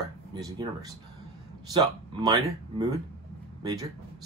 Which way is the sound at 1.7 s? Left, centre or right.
Centre.